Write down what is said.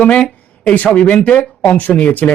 এইসব ইভেন্টে অংশ নিয়েছিলেন।